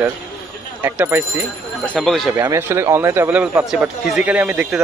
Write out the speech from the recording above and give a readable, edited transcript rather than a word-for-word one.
একটা পাইছি স্যাম্পল হিসাবে। আমি আসলে অনলাইনে তো অ্যাভেলেবল পাচ্ছি, বাট ফিজিক্যালি আমি দেখতে।